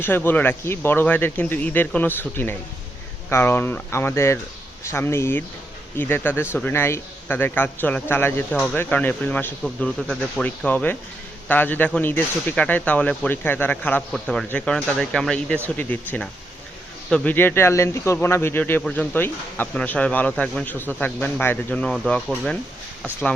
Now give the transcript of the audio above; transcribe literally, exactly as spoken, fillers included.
বিষয় বলে রাখি, বড় ভাইদের কিন্তু ঈদের কোনো ছুটি নেই, কারণ আমাদের সামনে ঈদ, ঈদে তাদের ছুটি নাই, তাদের কাজ চলা চালায় যেতে হবে, কারণ এপ্রিল মাসে খুব দ্রুত তাদের পরীক্ষা হবে। তারা যদি এখন ঈদের ছুটি কাটায় তাহলে পরীক্ষায় তারা খারাপ করতে পারে, যে কারণে তাদেরকে আমরা ঈদের ছুটি দিচ্ছি না। তো ভিডিওটি আর লেন্থি করবো না, ভিডিওটি এ পর্যন্তই। আপনারা সবাই ভালো থাকবেন, সুস্থ থাকবেন, ভাইদের জন্য দোয়া করবেন। আসসালাম।